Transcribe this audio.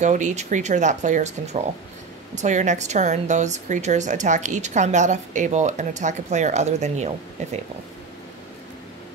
Goad each creature that players control. Until your next turn, those creatures attack each combat if able and attack a player other than you, if able.